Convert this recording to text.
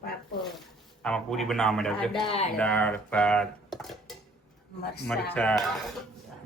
પાપડ. આમાં પૂરી બનાવવા માંડ્યા છે. દાળ. દાળ, ભાત, મરચાં. મરચા.